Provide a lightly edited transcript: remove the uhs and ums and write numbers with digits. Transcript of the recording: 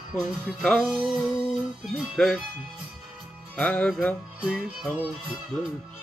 Won't you talk to me, Texas? I've got these homesick blues.